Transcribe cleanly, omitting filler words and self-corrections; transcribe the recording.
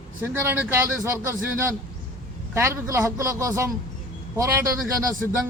Singareni collieries workers union కార్మికుల హక్కుల కోసం పోరాటానికైనా సిద్ధంగా.